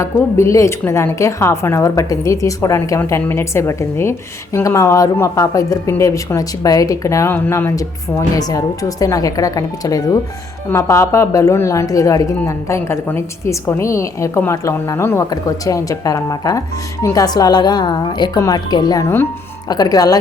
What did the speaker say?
నాకు బిల్లు వేయించుకునే దానికే half an hour పట్టింది, తీసుకోవడానికి ఏమో 10 మినిట్సే పట్టింది. ఇంకా మా వారు మా పాప ఇద్దరు పిండి వేయించుకొని వచ్చి బయట ఇక్కడ ఉన్నామని చెప్పి ఫోన్ చేశారు. చూస్తే నాకు ఎక్కడా కనిపించలేదు. మా పాప బెలూన్ లాంటిది ఏదో అడిగిందంట, ఇంకా అది కొనిచ్చి తీసుకొని ఎకోమార్ట్లో ఉన్నాను, నువ్వు అక్కడికి వచ్చాయని చెప్పారనమాట. ఇంకా అసలు అలాగా ఎకోమార్ట్కి వెళ్ళాను. అక్కడికి.